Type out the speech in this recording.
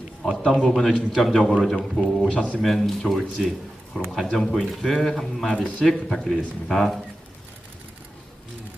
어떤 부분을 중점적으로 좀 보셨으면 좋을지 그런 관전 포인트 한마디씩 부탁드리겠습니다.